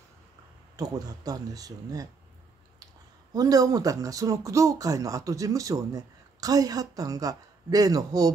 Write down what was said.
とこだったんですよね。ほんで思ったんが、その工藤会の後事務所をね、買いはったんが例の北